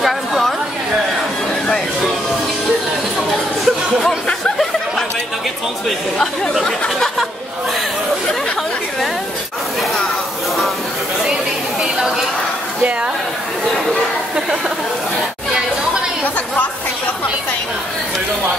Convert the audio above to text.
Dragon prawn? Wait. Wait, wait, they'll get tongs for you. They're hungry, man. Yeah. That's like rice paper, that's not the same.